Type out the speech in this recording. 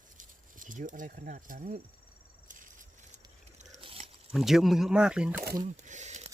จะเยอะอะไรขนาดนั้น มันเยอะมากเลยนะทุกคน